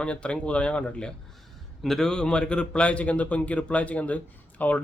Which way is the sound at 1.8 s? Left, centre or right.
Centre.